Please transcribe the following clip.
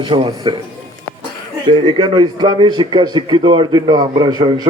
আছে। এখানে ইসলামী শিক্ষা শিক্ষিত হওয়ার জন্য আমরা স্বয়ং।